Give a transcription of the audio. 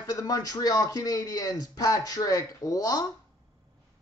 For the Montreal Canadiens, Patrick Roy.